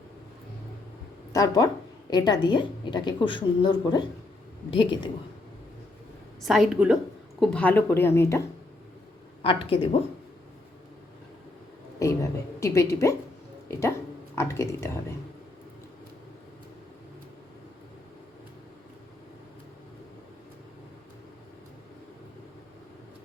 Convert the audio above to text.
তারপর এটা দিয়ে এটাকে খুব সুন্দর করে ঢেকে দেব। সাইডগুলো খুব ভালো করে আমি এটা আটকে দেব। এইভাবে টিপে টিপে এটা আটকে দিতে হবে।